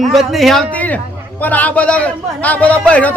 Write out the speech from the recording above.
ઊંઘ જ નહીં આવતી ને. પણ આ બધા બહેરો.